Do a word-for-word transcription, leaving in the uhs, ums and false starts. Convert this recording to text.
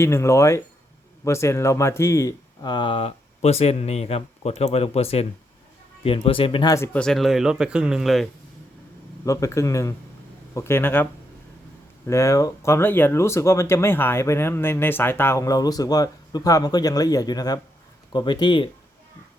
ที่ ร้อยเปอร์เซ็นต์เรามาที่อ่าเปอร์เซ็นต์นี่ครับ กดเข้าไปตรงเปอร์เซ็นต์ เปลี่ยนเปอร์เซ็นต์เป็น ห้าสิบเปอร์เซ็นต์เลย ลดไปครึ่งหนึ่งเลย ลดไปครึ่งหนึ่งโอเคนะครับ แล้วความละเอียดรู้สึกว่ามันจะไม่หายไปนะในในสายตาของเรารู้สึกว่ารูปภาพมันก็ยังละเอียดอยู่นะครับ กดไปที่